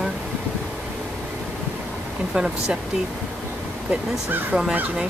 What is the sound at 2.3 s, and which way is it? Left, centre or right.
Speech, centre.